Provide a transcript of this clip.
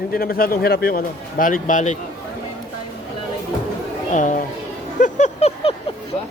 Hindi na masyadong hirap yung ano, balik-balik. Mayroon tayong alalay dito. Oo.